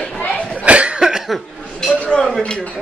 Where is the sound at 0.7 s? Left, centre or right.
Right.